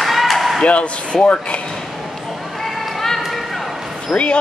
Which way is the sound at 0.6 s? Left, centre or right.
Left.